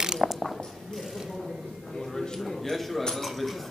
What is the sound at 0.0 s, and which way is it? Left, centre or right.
Mechanisms, centre.